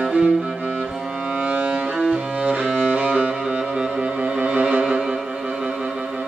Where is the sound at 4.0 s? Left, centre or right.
Right.